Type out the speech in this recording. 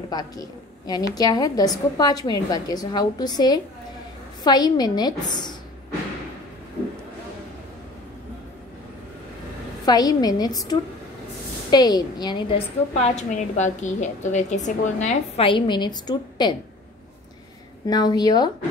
बाकी है, यानी क्या है, 10 को 5 मिनट बाकी है। So how to say 5 minutes, 5 minutes to 10, यानी 10 को 5 मिनट बाकी है, तो वह कैसे बोलना है, 5 minutes to 10। Now here.